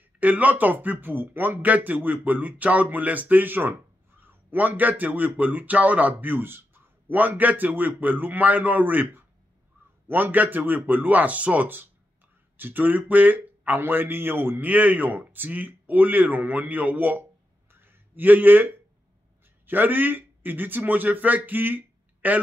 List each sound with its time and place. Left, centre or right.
0.2 s a man's voice: right